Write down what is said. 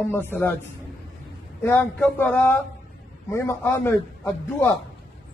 Muhammad salati. Ya kabbara mu yi ma Ahmed addu'a.